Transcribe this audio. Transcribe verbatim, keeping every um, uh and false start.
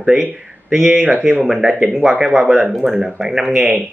Tí. Tuy nhiên là khi mà mình đã chỉnh qua cái white balance của mình là khoảng năm ngàn.